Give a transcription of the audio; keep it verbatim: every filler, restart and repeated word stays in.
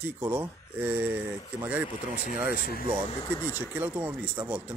Articolo eh, che magari potremmo segnalare sul blog, che dice che l'automobilista a volte